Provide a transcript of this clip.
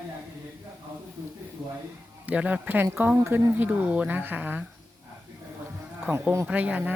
เดี๋ยวเราแพลนกล้องขึ้นให้ดูนะคะ ขององค์พระยานา